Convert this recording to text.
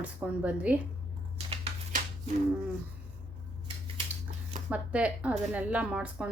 ಮಾಡಿಸ್ಕೊಂಡು ಬಂದ್ವಿ. ಮತ್ತು ಅದನ್ನೆಲ್ಲ ಮಾಡಿಸ್ಕೊಂಡು.